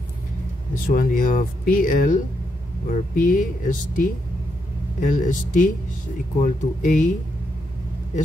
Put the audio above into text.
This one we have PL or PST LST is equal to A.